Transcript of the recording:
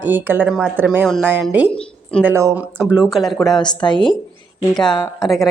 ఈ కలర్ మాత్రమే ఉన్నాయండి. ఇందులో బ్లూ కలర్ కూడా వస్తాయి. ఇంకా.